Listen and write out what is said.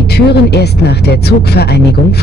Türen erst nach der Zugvereinigung.